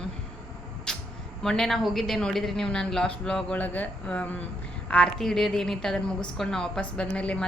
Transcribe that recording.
ಮೊನ್ನೆ ನಾ ಹೋಗಿದ್ದೆ, ನೋಡಿದ್ರಿ ನೀವು ನನ್ನ ಲಾಸ್ಟ್ ಬ್ಲಾಗ್ ಒಳಗೆ. ಆರತಿ ಹಿಡಿಯೋದು ಏನಿತ್ತು ಅದನ್ನು ಮುಗಿಸ್ಕೊಂಡು ನಾವು ವಾಪಸ್ ಬಂದಮೇಲೆ.